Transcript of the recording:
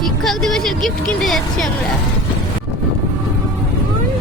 শিক্ষক দিবসের গিফট কিনতে যাচ্ছি আমরা।